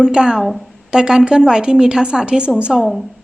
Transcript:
รุ่นเก่า แต่การเคลื่อนไหวที่มีทักษะที่สูงส่ง